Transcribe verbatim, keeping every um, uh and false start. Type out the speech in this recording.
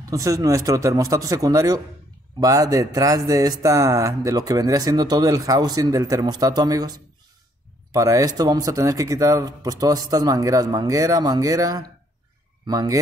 Entonces nuestro termostato secundario va detrás de esta, de lo que vendría siendo todo el housing del termostato, amigos. Para esto vamos a tener que quitar pues todas estas mangueras, manguera, manguera, manguera.